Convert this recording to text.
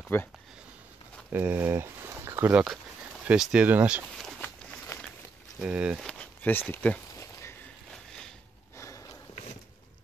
Ve kıkırdak festiğe döner. Festik de.